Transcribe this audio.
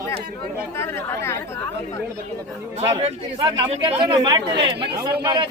Sir, ನಮ್ ಕೆಲಸ ನಾವು ಮಾಡ್ತೀವಿ. ಮತ್ತೆ ಸರ್ಕಾರ.